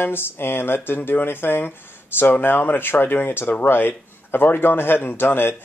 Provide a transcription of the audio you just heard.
And that didn't do anything. So now I'm going to try doing it to the right. I've already gone ahead and done it.